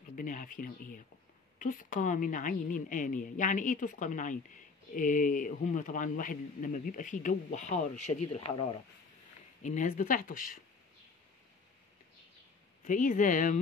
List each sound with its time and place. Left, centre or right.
0.1 s a woman's voice: left
9.6 s a woman's voice: left
12.8 s a woman's voice: left